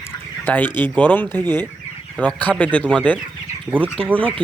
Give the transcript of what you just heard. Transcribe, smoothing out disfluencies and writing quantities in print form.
তাই এই গরম থেকে রক্ষা পেতে তোমাদের গুরুত্বপূর্ণ।